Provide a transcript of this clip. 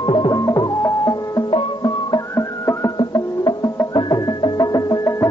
(no speech)